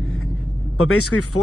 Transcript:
But basically,